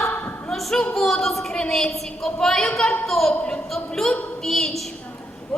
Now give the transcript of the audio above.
Ношу воду з криниці, копаю картоплю, топлю піч.